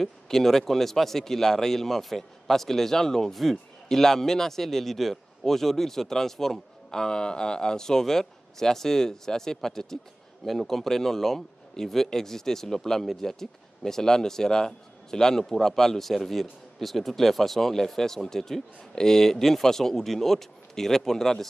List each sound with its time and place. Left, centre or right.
0.0 s speech: centre